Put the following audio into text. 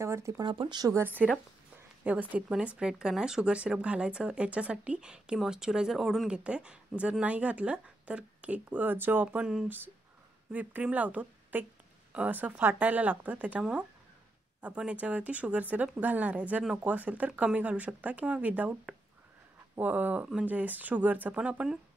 त्यावरती पण आपण शुगर सिरप व्यवस्थितपणे स्प्रेड करणार आहे. शुगर सिरप घालायचं याच्यासाठी की मॉइश्चरायझर ओढून घेते. जर नाही घातलं तर केक जो आपण व्हिपक्रीम लावतो ते असं फाटायला लागतं, त्याच्यामुळं आपण याच्यावरती शुगर सिरप घालणार आहे. जर नको असेल तर कमी घालू शकता किंवा विदाऊट म्हणजे शुगरचं पण आपण.